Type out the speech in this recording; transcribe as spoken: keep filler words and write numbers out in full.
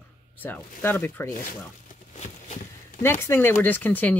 So that'll be pretty as well. Next thing they were discontinued.